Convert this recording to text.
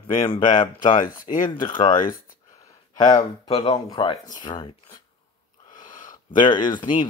been baptized into Christ have put on Christ, right? There is neither